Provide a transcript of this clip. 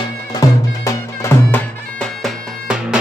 (no speech)